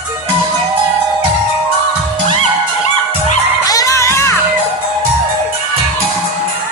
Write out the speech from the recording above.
Ayan na, ayan na!